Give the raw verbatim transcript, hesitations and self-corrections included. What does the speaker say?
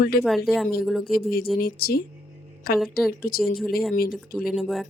উল্টে পাল্টে আমি এগুলোকে ভেজে নিচ্ছি। কালারটা একটু চেঞ্জ হলেই আমি এটা তুলে নেবো। এক।